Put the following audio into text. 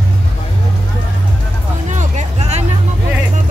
Oh no, gaana mo po.